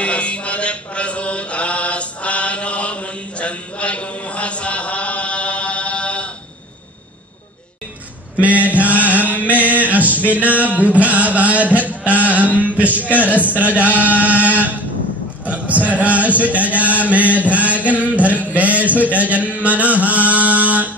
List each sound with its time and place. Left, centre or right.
0.0 s mantra: left
8.4 s chant: right
9.5 s male singing: right
12.3 s mantra: right
12.7 s chant: right
15.4 s a sound: right
16.0 s chant: right
17.5 s a sound: right
20.0 s mantra: right